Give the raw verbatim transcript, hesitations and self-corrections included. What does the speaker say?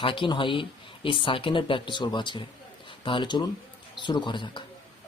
সাকিন হয়, এই সাকিনের প্র্যাকটিস করবো আজকে। তাহলে চলুন শুরু করা যাক।